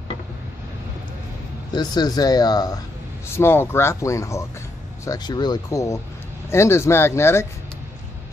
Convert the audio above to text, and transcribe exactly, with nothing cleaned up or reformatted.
This is a uh, small grappling hook. It's actually really cool. End is magnetic.